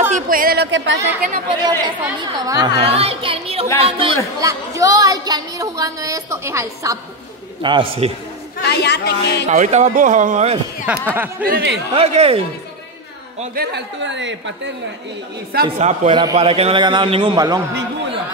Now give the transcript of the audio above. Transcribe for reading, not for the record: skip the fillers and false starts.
Sí puede, lo que pasa es que no podía usted solito, ¿va? Yo al que admiro jugando, yo al que admiro jugando esto es al sapo. Ah, sí. Cállate que. Ahorita va vos, vamos a ver. Ok. ¿Dónde es la altura de Paterna y Sapo? Y Sapo era para que no le ganaron ningún balón. Ninguna.